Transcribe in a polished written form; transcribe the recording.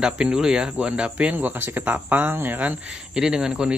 Endapin dulu ya, gue endapin, gue kasih ketapang ya kan. Jadi dengan kondisi